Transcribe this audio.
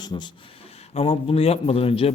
Ama bunu yapmadan önce